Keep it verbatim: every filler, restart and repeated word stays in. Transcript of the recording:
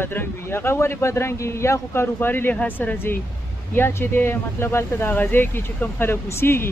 بدرنګ وي. هغه ولې بدرنګ وي؟ یا خو کاروباري لحاظ سره ځي، یا چې دی مطلب هلته د هغه ځای کې چې کوم خلک اوسېږي.